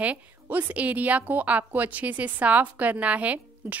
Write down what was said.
है, उस एरिया को आपको अच्छे से साफ करना है।